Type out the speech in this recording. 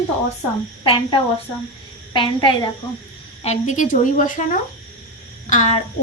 কিন্তু awesome, প্যান্টটাও awesome. প্যান্টটাই দেখো, একদিকে জড়ি বসানো আর।